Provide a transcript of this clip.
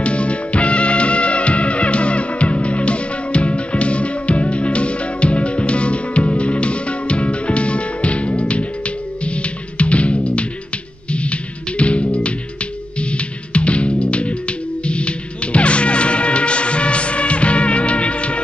(no speech)